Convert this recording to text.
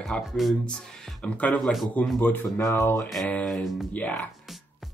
Happens. I'm kind of like a homebody for now, and yeah.